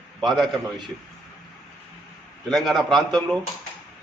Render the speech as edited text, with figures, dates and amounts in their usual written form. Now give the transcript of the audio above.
బాధాకరమైన విషయం. తెలంగాణ ప్రాంతంలో.